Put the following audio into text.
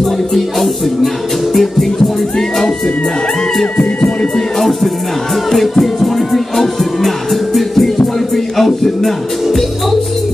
20 feet ocean now. 15, 20 feet ocean now. 15, 20 feet ocean now. 15, 20 feet ocean now. 15, 20 feet ocean now.